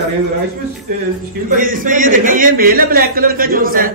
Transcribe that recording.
इसमें ये देखें, ये मेल है ब्लैक कलर का जो है।